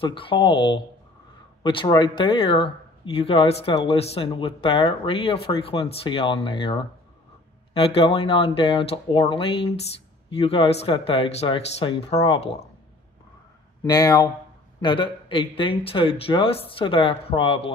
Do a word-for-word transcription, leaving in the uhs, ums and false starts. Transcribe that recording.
The call, which right there, you guys gotta listen with that radio frequency on there. Now going on down to Orleans, you guys got that exact same problem. Now, now the, a thing to adjust to that problem.